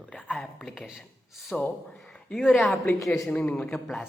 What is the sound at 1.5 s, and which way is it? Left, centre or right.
Speech, centre.